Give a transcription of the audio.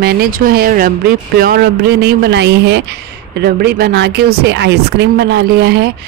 मैंने जो है रबड़ी, प्योर रबड़ी नहीं बनाई है, रबड़ी बना के उसे आइसक्रीम बना लिया है।